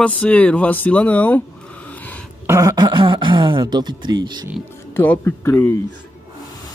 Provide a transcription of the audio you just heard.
Parceiro, vacila não. Top 3, gente. Top 3.